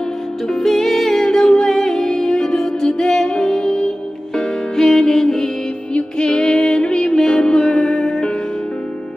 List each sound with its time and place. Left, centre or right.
0.5 s music: centre
6.1 s music: left